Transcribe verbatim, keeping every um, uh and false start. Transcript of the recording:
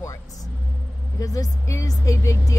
Because this is a big deal.